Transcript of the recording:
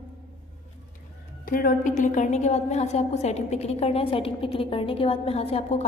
Three dot पे click करने के बाद में यहाँ से आपको सेटिंग पे क्लिक करना है। सेटिंग पे क्लिक करने के बाद में यहाँ से आपको।